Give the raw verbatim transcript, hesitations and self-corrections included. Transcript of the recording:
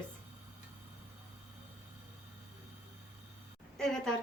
Evet.